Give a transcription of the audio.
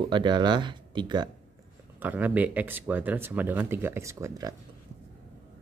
Adalah 3 karena bx kuadrat sama dengan 3x kuadrat.